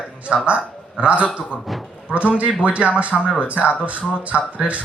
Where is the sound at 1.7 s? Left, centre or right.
Centre.